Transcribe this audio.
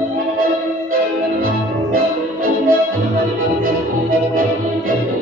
(no speech)